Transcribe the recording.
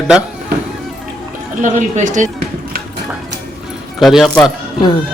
అల్లం వెల్లుల్లి పేస్ట్. కరివేపాకు.